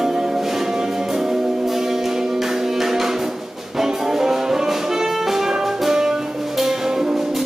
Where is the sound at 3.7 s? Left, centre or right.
Centre.